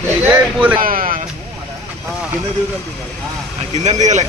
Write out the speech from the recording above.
కింద దిగాలి.